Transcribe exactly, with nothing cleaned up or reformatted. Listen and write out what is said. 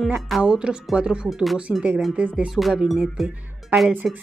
A otros cuatro futuros integrantes de su gabinete para el sexenio.